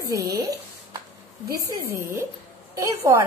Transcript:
A. This is A. A for